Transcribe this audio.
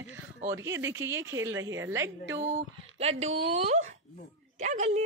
और ये देखिए ये खेल रही है लड्डू। लड्डू क्या कर।